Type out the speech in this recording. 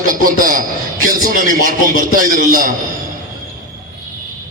ಕಕ್ಕುವಂತ ಕೆಲಸವನ್ನ ನೀವು ಮಾಡ್ಕೊಂಡ್ ಬರ್ತಾ ಇದಿರಲ್ಲ.